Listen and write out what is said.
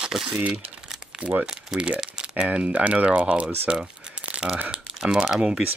Let's see what we get. And I know they're all holos, so I won't be